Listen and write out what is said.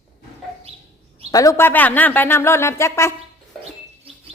ไปลูกไป ไปอาบน้ำ ไปน้ำรถนะแจ็คไป